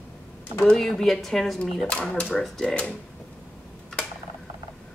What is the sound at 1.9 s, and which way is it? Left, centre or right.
Speech, left.